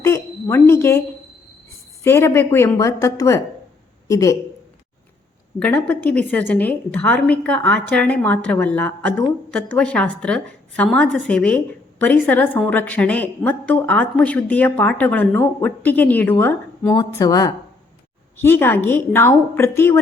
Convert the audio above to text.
ಮತ್ತೆ ಮಣ್ಣಿಗೆ ಸೇರಬೇಕು ಎಂಬ ತತ್ವ ಇದೆ. ಗಣಪತಿ ವಿಸರ್ಜನೆ ಧಾರ್ಮಿಕ ಆಚರಣೆ ಮಾತ್ರವಲ್ಲ, ಅದು ತತ್ವಶಾಸ್ತ್ರ, ಸಮಾಜ ಸೇವೆ, ಪರಿಸರ ಸಂರಕ್ಷಣೆ ಮತ್ತು ಆತ್ಮಶುದ್ಧಿಯ ಪಾಠಗಳನ್ನು ಒಟ್ಟಿಗೆ ನೀಡುವ ಮಹೋತ್ಸವ. ಹೀಗಾಗಿ ನಾವು ಪ್ರತಿ.